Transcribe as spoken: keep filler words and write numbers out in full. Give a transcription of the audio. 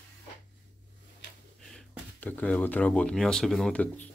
Такая вот работа. Мне особенно вот этот.